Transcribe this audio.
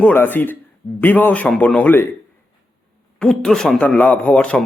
রাশির বিবাহ সম্পন্ন হলে পুত্র সন্তান লাভ হওয়ার।